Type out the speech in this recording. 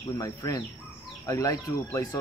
With my friend. I like to play soccer.